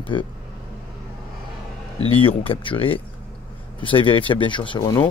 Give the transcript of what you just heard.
On peut lire ou capturer. Tout ça est vérifiable bien sûr sur Renault.